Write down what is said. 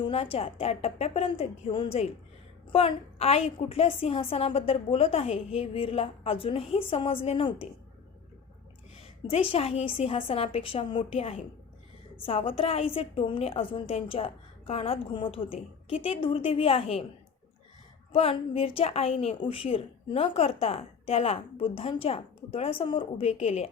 जीवनाच्या त्या टप्प्यापर्यंत घेऊन जाईल. पण आई कुठल्या सिंहासनाबद्दल बोलत आहे हे वीरला अजूनही समजले नव्हते, जे शाही सिंहासनापेक्षा मोठे आहे. सावत्र आईचे टोमणे अजून त्याच्या कानात घुमत होते. किती दुर्दैवी आहे. पण वीरच्या आईने उशीर न करता त्याला बुद्धांच्या पुतळ्यासमोर उभे केले.